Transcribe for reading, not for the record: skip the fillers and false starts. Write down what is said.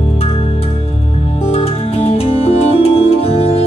(no speech)